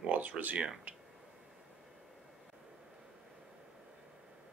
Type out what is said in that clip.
Was resumed.